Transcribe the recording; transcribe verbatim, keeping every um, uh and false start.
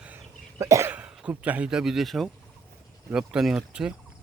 খুব চাহিদা, বিদেশেও রপ্তানি হচ্ছে।